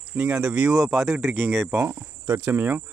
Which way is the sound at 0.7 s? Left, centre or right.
Centre.